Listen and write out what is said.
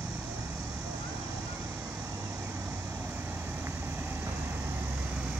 (no speech)